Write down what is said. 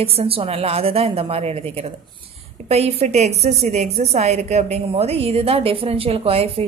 எக்ஸ்ன்னு சொன்னேன்ல, அதை தான் இந்த மாதிரி எழுதிக்கிறது. இப்போ if it exist, இது எக்ஸிஸ்ட் ஆயிருக்கு அப்படிங்கும்போது இதுதான் டிஃபரன்ஷியல்.